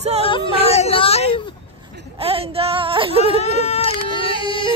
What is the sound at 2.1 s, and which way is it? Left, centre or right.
Speech, right.